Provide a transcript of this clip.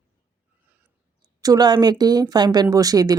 চুলায় আমি একটি ফ্রাইং প্যান বসিয়ে দিলাম।